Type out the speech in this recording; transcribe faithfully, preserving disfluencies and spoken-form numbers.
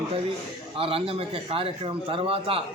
ఉంటుంది. ఆ రంగం ఎక్కే కార్యక్రమం తర్వాత.